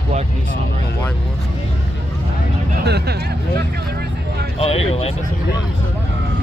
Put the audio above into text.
Black Nissan right The white one. Oh, there you go, Landis.